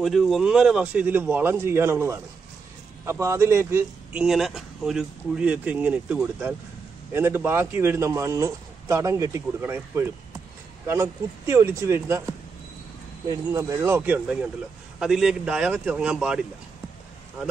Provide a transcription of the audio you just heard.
ഒരു 1.5 വർഷം ഇതിൽ വളം ചെയ്യാനുള്ളതാണ്. അപ്പോൾ അതിലേക്ക് ഇങ്ങനെ ഒരു കുഴിയൊക്കെ ഇങ്ങനെ ഇട്ട് കൊടുത്താൽ, എന്നിട്ട് ബാക്കി വരുന്ന മണ്ണ് തടം കെട്ടി കൊടുക്കണം എപ്പോഴും. കാരണം കുത്തി ഒലിച്ച് വരുന്ന വെള്ളമൊക്കെ ഉണ്ടെങ്കിൽ ഉണ്ടല്ലോ, അതിലേക്ക് ഡയറക്റ്റ് ഇറങ്ങാൻ പാടില്ല.